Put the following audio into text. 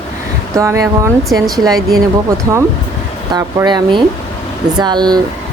তো আমি এখন চেন সেলাই দিয়ে নেব প্রথম, তারপরে আমি জাল।